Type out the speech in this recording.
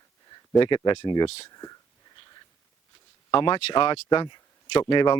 Bereket versin diyoruz. Amaç ağaçtan çok meyve almak.